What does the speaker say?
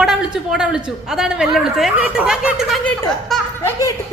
പോടാ വിളിച്ചു, പോടാ വിളിച്ചു. അതാണ് മെല്ലെ വിളിച്ചത്. ഞാൻ കേട്ടു, ഞാൻ കേട്ടു, ഞാൻ കേട്ടു, ഞാൻ കേട്ടു.